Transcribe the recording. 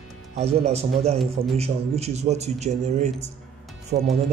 as well as some other information, which is what you generate from another.